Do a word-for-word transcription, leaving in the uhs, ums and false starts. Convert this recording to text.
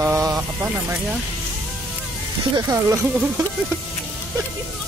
Uh, apa namanya? Halo.